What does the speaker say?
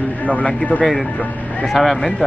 Lo blanquito que hay dentro, que sabe a menta.